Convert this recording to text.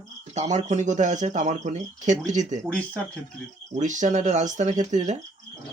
তামার খনি কোথায় আছে? তামার খনি ক্ষেত্রীতে। উড়িষ্যার ক্ষেত্রে। উড়িষ্যা না, এটা রাজস্থানের ক্ষেত্রে এটা।